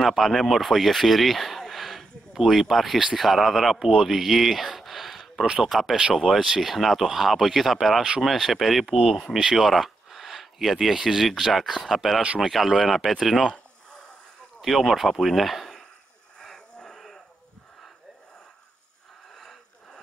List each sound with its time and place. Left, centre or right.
0.0 s a man's voice: centre
1.6 s a sound: centre
3.2 s a man's voice: centre
4.0 s a sound: centre
5.4 s speech: centre
5.7 s a man's voice: centre
9.4 s speech: centre
9.7 s a man's voice: centre
14.7 s a man's voice: centre
16.3 s music: centre
16.8 s dog: centre